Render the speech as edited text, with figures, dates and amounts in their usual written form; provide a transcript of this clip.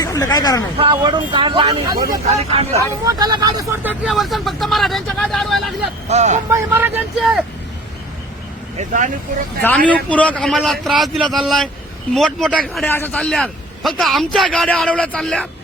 काय कारण आहे? वडून काढला आणि वडून खाली काढला. आणि मोठ्याला गाडी सोडते ड्रायव्हर, फक्त मराठ्यांच्या गाड्या अडवायला लागल्यात. मुंबई मराठ्यांचे. हे जाणीवपूर्वक. जाणीवपूर्वक आम्हाला त्रास दिला चाललाय. मोठमोठ्या गाड्या अशा चालल्यात, फक्त आमच्या गाड्या अडवल्या चालल्यात.